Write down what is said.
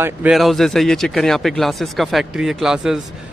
Where houses है ये check करें, यहाँ पे ग्लासेस का फैक्ट्री है, ग्लासेस।